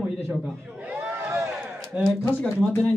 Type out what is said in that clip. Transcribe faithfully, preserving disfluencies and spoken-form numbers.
もいいでしょうか。えー、歌詞が決まってない。